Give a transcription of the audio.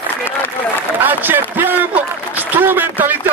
Accettiamo strumentalizzazioni.